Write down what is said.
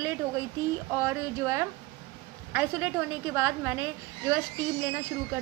हो गई थी और जो है आइसोलेट होने के बाद मैंने जो है स्टीम लेना शुरू कर।